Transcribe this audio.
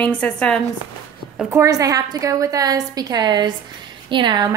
Systems. Of course, they have to go with us because, you know,